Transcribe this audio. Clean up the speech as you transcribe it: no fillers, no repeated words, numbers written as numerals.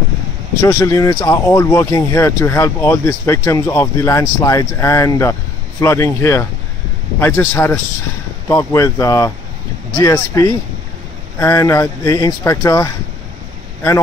Social units are all working here to help all these victims of the landslides and flooding here. I just had a talk with DSP and the inspector and